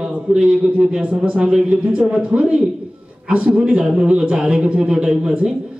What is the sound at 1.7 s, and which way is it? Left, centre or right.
A man's voice, right.